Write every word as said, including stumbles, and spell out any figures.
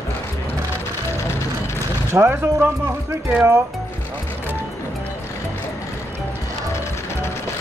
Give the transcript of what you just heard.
좌에서 우로 한번 훑을게요.